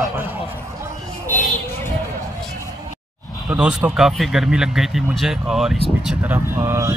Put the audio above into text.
तो दोस्तों काफ़ी गर्मी लग गई थी मुझे और इस पीछे तरफ।